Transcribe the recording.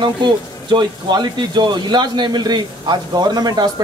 को जो क्वालिटी जो इलाज नहीं मिल रही आज गवर्नमेंट हॉस्पिटल।